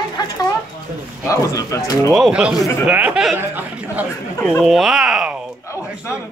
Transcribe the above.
That wasn't offensive at all. What was that? Wow. That was not.